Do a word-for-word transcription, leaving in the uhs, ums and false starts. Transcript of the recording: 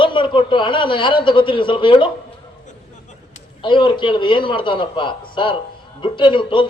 Phone ಮಾಡಿಕೊಟ್ಟು, ಅಣ್ಣ, ನಾನು ಯಾರಂತ ಗೊತ್ತಿಲ್ಲ, ಸ್ವಲ್ಪ ಹೇಳು. ಐವರು ಕೇಳಿದೆ, ಏನ್ ಮಾಡ್ತಾನಪ್ಪ ಸರ್? ಬಿಟ್ರೆ ನಿಮ್ ಟೋಲ್.